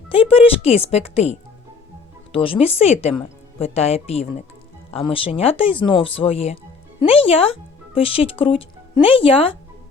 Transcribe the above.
Та й пиріжки спекти. Хто ж міситиме? Питає півник. А мишенята й знов своє. Не я, пищить круть, не я.